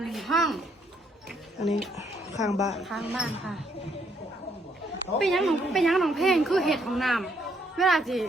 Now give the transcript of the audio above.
หนึ่งห้อง อันนี้ข้างบ้าน ข้างบ้านค่ะ เป็นหยังน้องเพลงคือเห็ดของน้ำเวลาสิ